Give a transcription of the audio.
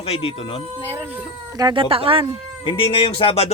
Kayo dito nun? Meron. Gagataan. Hindi ngayong Sabado.